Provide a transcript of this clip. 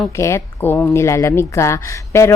Blanket kung nilalamig ka. Pero